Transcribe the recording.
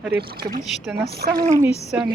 Рибки, бачите, на самій-самій.